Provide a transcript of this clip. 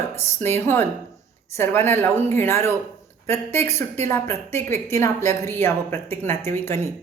स्नेहल, सर्वांना लावून घेणारं, प्रत्येक सुट्टीला प्रत्येक व्यक्तीनं आपल्या घरी यावं, प्रत्येक नातेवाईकांनी.